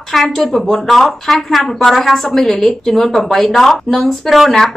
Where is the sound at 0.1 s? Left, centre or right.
Centre.